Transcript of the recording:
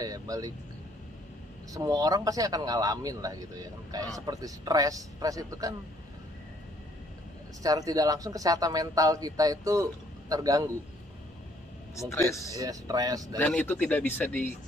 Ya balik, semua orang pasti akan ngalamin lah gitu ya kan. Kayak seperti stres. Stres itu kan secara tidak langsung kesehatan mental kita itu terganggu. Mungkin Stres. Ya stres. Dan itu tidak bisa di.